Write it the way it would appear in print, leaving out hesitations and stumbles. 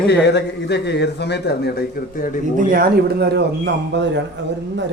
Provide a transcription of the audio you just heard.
ഇതൊക്കെ ഏത് സമയത്തായിരുന്നു ചേട്ടാ ഈ കൃത്യമായിട്ട്? ഇത് ഞാൻ ഇവിടുന്ന് ഒരു 1:50, 1.